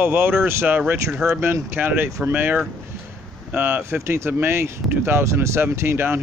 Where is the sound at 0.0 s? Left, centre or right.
Right.